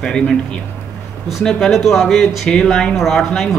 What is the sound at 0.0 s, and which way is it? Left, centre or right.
Speech, centre.